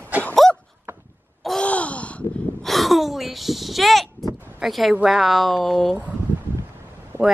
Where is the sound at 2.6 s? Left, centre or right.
Centre.